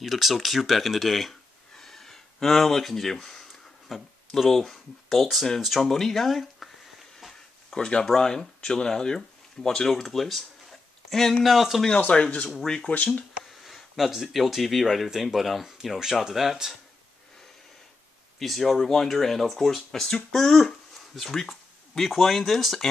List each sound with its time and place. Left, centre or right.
0.0 s speech: centre
1.8 s a sound: centre
3.9 s speech: centre
7.7 s speech: centre
11.4 s speech: centre
12.1 s speech: left
12.9 s speech: left
13.5 s a sound: centre
14.1 s speech: centre
18.4 s speech: centre